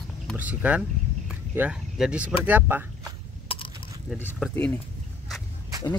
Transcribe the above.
Bersihkan ya. Jadi seperti apa? Jadi seperti ini. Ini.